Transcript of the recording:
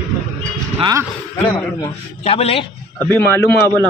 हाँ, क्या बोले? अभी मालूम हुआ बोला।